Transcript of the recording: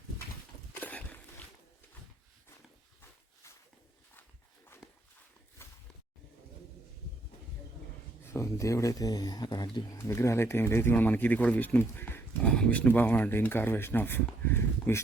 So దేవుడైతే అక్కడ విగ్రహాలు అయితే ఏం లేదు. కూడా మనకి ఇది కూడా విష్ణు భగవాన్ అంటే ఇన్కార్వేషన్ ఆఫ్ విష్ణు.